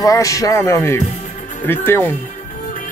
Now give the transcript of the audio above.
Vai achar, meu amigo. Ele tem um.